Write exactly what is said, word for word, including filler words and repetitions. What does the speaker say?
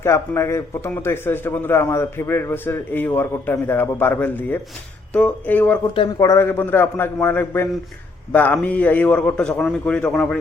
আপনাকে প্রথমত এক্সারসাইজটা বন্ধুরা, আমার ফেভারিট বসের এই ওয়ার্কআউটটা আমি দেখাবো বারবেল দিয়ে। তো এই ওয়ার্কআউটটা আমি করার আগে বন্ধুরা, আপনাকে মনে রাখবেন বা আমি এই ওয়ার্কআউটটা যখন আমি করি তখন আপনি।